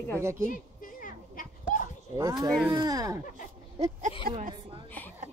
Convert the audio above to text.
Pegue aquí. Ese ahí.